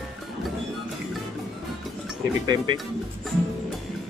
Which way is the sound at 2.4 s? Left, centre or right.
Centre.